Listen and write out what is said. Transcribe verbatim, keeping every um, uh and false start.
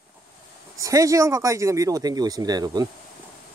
세 시간 가까이 지금 이러고 다니고 있습니다, 여러분.